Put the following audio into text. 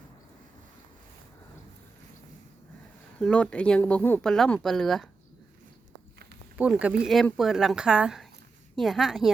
รถอะหยังบ่ฮู้ปะล้ำปะเหลือ ปุ้นกับบีเอ็มเปิดหลังคา เหียหะเหีย